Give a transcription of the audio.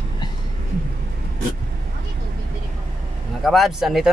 Mga kababs, andito.